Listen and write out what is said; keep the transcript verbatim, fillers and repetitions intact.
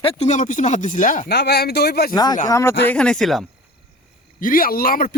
তুমি আমার পিছনে হাত দিছিলা? না ভাই, আমি তো ওই পাশে ছিলাম। না, আমরা তো এখানে ছিলাম। ইরি আল্লাহ, আমার।